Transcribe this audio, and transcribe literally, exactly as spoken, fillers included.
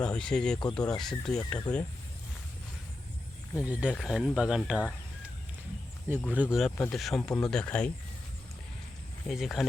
হয়েছে যে কদর আছে দুই একটা করে। এই যে দেখেন বাগানটা, যে ঘুরে ঘুরে আপনাদের সম্পূর্ণ দেখাই। এই যেখানে।